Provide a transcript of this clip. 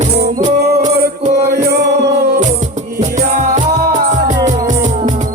ওমর কয়ো গিয়া রে।